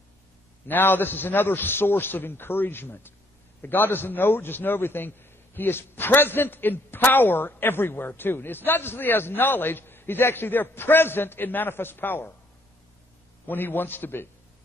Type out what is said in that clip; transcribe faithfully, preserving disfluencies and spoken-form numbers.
Now, this is another source of encouragement. That God doesn't know, just know everything. He is present in power everywhere, too. And it's not just that He has knowledge. He's actually there present in manifest power when He wants to be.